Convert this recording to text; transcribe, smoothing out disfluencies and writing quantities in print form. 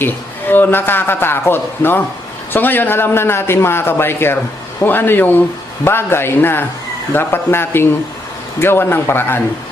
So, nakakatakot, no? So ngayon, alam na natin mga kabiker kung ano yung bagay na dapat nating gawan ng paraan.